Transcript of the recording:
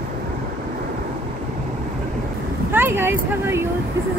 Hi guys, how are you? This is